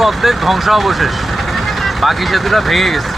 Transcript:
অর্ধেক ধ্বংসাবশেষ, বাকি সেতুটা ভেঙে গেছে।